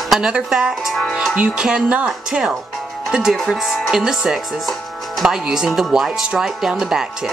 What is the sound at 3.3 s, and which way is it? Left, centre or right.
Speech, centre.